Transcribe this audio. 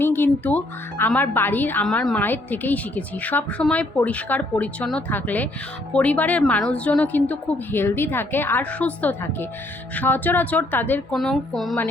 কিন্তু আমার বাড়ির আমার মায়ের থেকেই শিখেছি। সব সময় পরিষ্কার পরিচ্ছন্ন থাকলে পরিবারের মানুষজনও কিন্তু খুব হেলদি থাকে আর সুস্থ থাকে। সচরাচর তাদের কোনো মানে।